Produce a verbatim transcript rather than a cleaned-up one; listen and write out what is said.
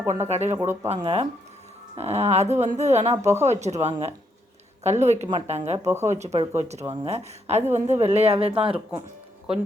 கொண்டு கடையில் கொடுப்பாங்க. அது வந்து ஆனால் புகை வச்சுருவாங்க, கல் வைக்க மாட்டாங்க, புகை வச்சு பழுக்க வச்சுருவாங்க. அது வந்து வெள்ளையாகவே தான் இருக்கும். கொஞ்சம்.